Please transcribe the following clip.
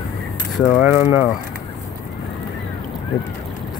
So I don't know. It